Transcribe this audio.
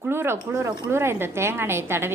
குளிர குளிர குளிர இந்த தேங்காய் எண்ணெயை தடவி.